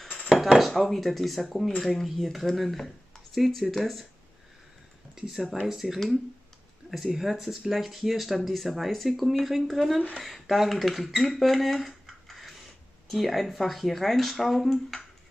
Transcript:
Und da ist auch wieder dieser Gummiring hier drinnen. Seht ihr das? Dieser weiße Ring. Also ihr hört es vielleicht, hier ist dann dieser weiße Gummiring drinnen. Da wieder die Glühbirne, die einfach hier reinschrauben.